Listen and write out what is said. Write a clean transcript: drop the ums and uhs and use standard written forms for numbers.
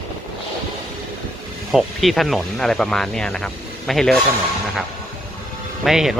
หกที่ถนนอะไรประมาณเนี้ยนะครับ ไม่ให้เลอะถนนนะครับ ไม่ให้เห็น